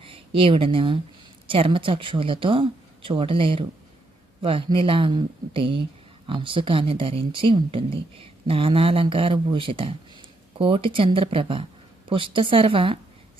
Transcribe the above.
ఈవిడను చర్మచక్షులతో చూడలేరు. వహ్నిలాంటి అంశుకాన్ని ధరించి ఉంటుంది. నానాలంకార భూషిత, కోటి చంద్రప్రభ, పుష్ట సర్వ.